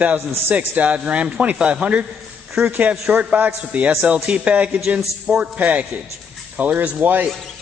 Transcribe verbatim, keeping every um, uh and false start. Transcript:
thousand six Dodge Ram twenty-five hundred Crew Cab Short Box with the S L T package and Sport package. Color is white.